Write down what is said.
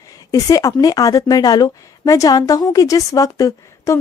इसे अपने आदत में डालो। मैं जानता हूँ कि जिस वक्त तुम